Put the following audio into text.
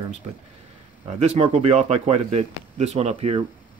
But this mark will be off by quite a bit. This one up here